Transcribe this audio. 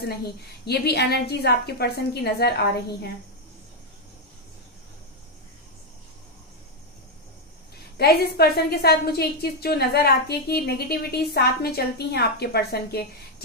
नहीं, ये भी एनर्जीज आपके पर्सन की नजर आ रही हैं। गाइज इस पर्सन के साथ मुझे एक चीज जो नजर आती है कि नेगेटिविटी साथ में चलती है आपके पर्सन के।